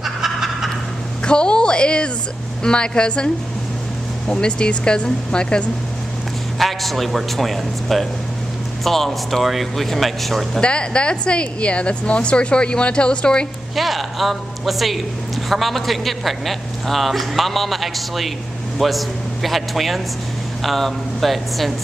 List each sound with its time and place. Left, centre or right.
0.0 s fowl: centre
1.2 s a woman's voice: centre
4.3 s a woman's voice: centre
6.6 s a man's voice: centre
10.6 s a woman's voice: centre
13.7 s a man's voice: centre